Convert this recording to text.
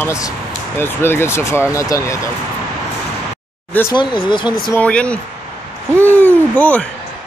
It's really good so far. I'm not done yet though. This one? Is it this one? This is the one we're getting? Woo, boy.